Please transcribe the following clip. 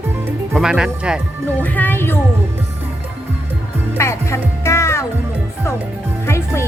ประมาณนั้นใช่ หนูให้อยู่ 8,900หนูส่งให้ฟรี